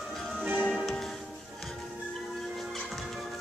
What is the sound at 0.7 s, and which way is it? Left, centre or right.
Music, centre.